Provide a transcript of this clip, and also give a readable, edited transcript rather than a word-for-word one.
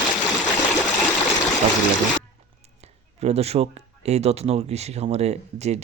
কাজে লাগে। প্রিয় দর্শক, এই দত্তনগর কৃষি খামারে যে।